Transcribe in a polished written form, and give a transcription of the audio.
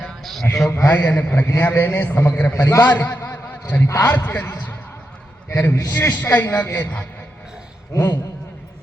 અશોકભાઈ અને પ્રજ્ઞાબેને સમગ્ર પરિવારે ચરિતાર્થ કરી છે. ત્યારે વિશેષ કંઈ ન કહેતા હું.